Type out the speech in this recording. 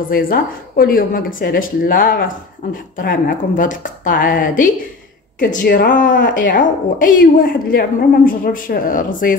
الرزيزه، واليوم قلت علاش لا نحضرها معكم بهاد القطاعه هذه، كتجي رائعة، واي واحد اللي عمره ما مجربش الرزيزه.